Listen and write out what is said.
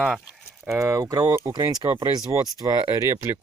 Украинского производства реплику.